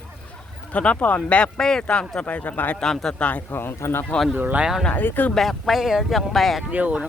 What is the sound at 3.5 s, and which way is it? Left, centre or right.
Speech, left.